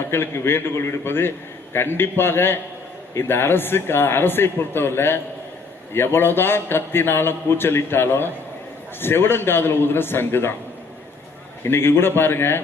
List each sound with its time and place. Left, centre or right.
0.1 s a man's voice: left
11.6 s a man's voice: left